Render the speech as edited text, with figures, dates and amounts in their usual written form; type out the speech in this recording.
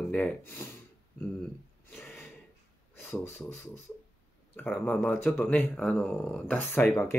んで、うん。そうそうそうそう。だからまあまあ、ちょっとね、ダッサい馬券。